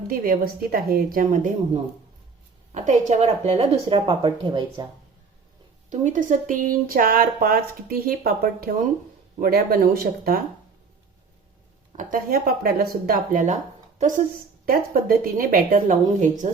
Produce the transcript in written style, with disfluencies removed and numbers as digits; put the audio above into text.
अगदी व्यवस्थित आहे याच्यामध्ये म्हणून. आता याच्यावर आपल्याला दुसरा पापड ठेवायचा. तुम्ही तसं 3, 4, 5 कितीही पापड ठेवून वड्या बनवू शकता. आता ह्या पापडाला सुद्धा आपल्याला तसंच त्याच पद्धतीने बॅटर लावून घ्यायचं.